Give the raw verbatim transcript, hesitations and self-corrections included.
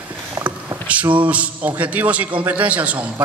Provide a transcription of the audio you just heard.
Sus objetivos y competencias son: